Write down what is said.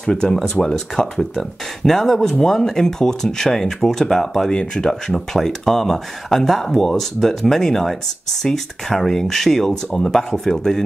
With them as well as cut with them. Now there was one important change brought about by the introduction of plate armour, and that was that many knights ceased carrying shields on the battlefield. They didn't